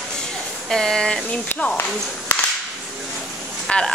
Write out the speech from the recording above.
Min plan är